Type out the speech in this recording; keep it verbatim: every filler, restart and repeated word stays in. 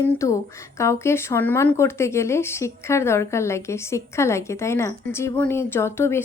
কিন্তু কাউকে সম্মান করতে গেলে শিক্ষার দরকার লাগে, শিক্ষা লাগে, তাই না? জীবনে যত বেশি।